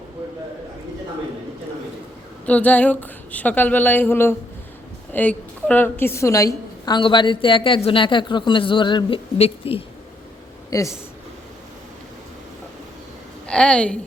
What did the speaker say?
তো যাই হোক, সকালবেলায় হলো এই করার কিছু নাই। আঙ্গ বাড়িতে এক একজন এক এক রকমের জোরের ব্যক্তি। এস এই।